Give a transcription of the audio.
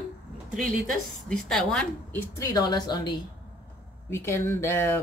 3 liters, this type one is $3 only. We can